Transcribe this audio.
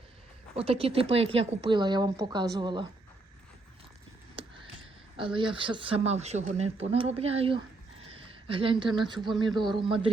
Отакі, типу, як я купила, я вам показувала. Але я сама всього не понаробляю. Гляньте на цю помідору.